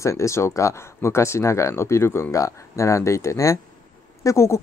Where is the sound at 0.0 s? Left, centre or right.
Left.